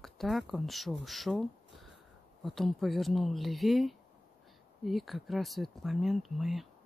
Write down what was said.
Так, он шел, шел, потом повернул левее, и как раз в этот момент мы